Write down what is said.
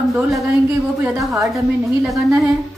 हम डो लगाएंगे वो भी ज़्यादा हार्ड हमें नहीं लगाना है।